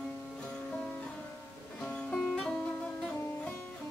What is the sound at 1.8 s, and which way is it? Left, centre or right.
Music, centre.